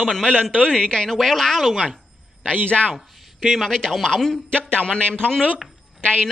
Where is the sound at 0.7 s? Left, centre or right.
Left.